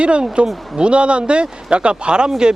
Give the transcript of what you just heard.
휠은 좀 무난한데 약간 바람개.